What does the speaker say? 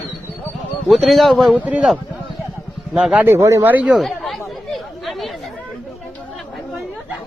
ઉતરી જાવ ભાઈ, ઉતરી જાવ. ના, ગાડી ઘોડી મારી ગયો.